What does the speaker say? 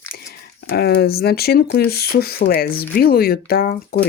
З начинкою суфле з білою та коричневою.